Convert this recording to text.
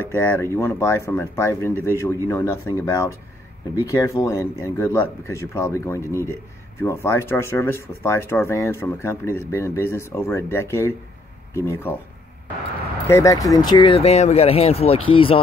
Like that, or you want to buy from a private individual you know nothing about, be careful and good luck, because you're probably going to need it. If you want 5-star service with 5-star vans from a company that's been in business over a decade, give me a call. Okay, back to the interior of the van. We got a handful of keys on.